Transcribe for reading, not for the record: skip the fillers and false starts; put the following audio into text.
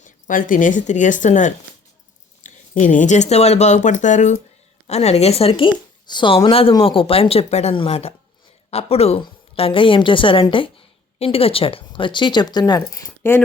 వాళ్ళు తినేసి తిరిగేస్తున్నారు. నేనేం చేస్తే వాళ్ళు బాగుపడతారు అని అడిగేసరికి సోమనాథం ఒక ఉపాయం చెప్పాడనమాట. అప్పుడు రంగయ్య ఏం చేశారంటే ఇంటికి వచ్చాడు. వచ్చి చెప్తున్నాడు, నేను.